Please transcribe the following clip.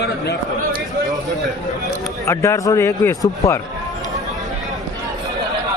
1821 super.